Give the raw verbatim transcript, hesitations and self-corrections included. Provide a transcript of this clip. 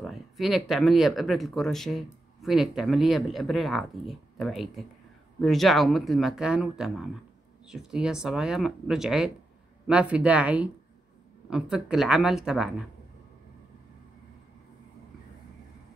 فينك تعمليها بإبرة الكروشيه، فينك تعمليها بالإبرة العادية تبعيتك، بيرجعوا مثل ما كانوا تماما. شفتيها صبايا؟ رجعت، ما في داعي نفك العمل تبعنا.